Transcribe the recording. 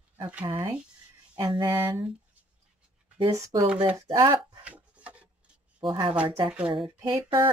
Okay, and then this will lift up. We'll have our decorative paper.